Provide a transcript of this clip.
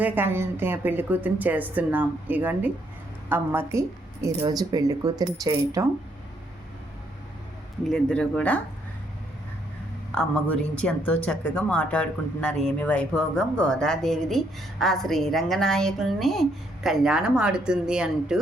పెళ్లి కూతురిని చేస్తున్నాం. ఇగోండి అమ్మకి ఈరోజు పెళ్లి కూతురు చేయటం. వీళ్ళిద్దరూ కూడా అమ్మ గురించి ఎంతో చక్కగా మాట్లాడుకుంటున్నారు. ఏమి వైభోగం గోదాదేవిది, ఆ శ్రీరంగనాయకుల్ని కళ్యాణం ఆడుతుంది అంటూ.